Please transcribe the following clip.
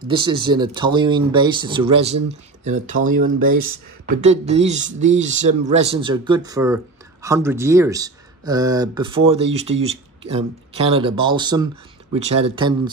This is in a toluene base. It's a resin in a toluene base. But these resins are good for 100 years. Before they used to use Canada balsam, which had a tendency.